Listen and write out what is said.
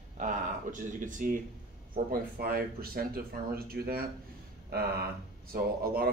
Which, as you can see, 4.5% of farmers do that. So a lot of